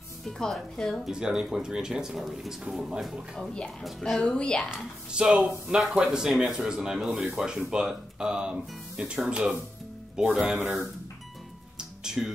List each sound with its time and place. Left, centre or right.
0.2 s speech: centre
1.0 s speech: centre
3.3 s speech: centre
5.1 s speech: centre
12.0 s music: centre